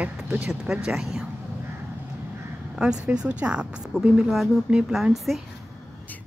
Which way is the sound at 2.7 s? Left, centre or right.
Centre.